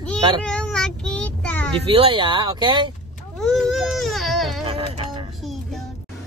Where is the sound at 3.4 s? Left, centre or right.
Centre.